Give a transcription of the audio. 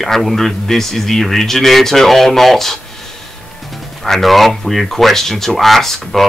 I wonder if this is the originator or not. I know, weird question to ask, but